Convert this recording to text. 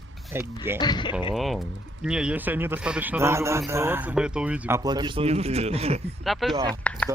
Again. О. Не, если они достаточно долго будут оставаться, мы это увидим. Аплодисменты. Да.